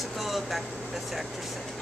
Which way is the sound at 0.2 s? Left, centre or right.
Centre.